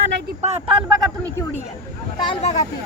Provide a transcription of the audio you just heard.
आलाय ती ताल बघा तुम्ही केवढी आहे. ताल बघा ती.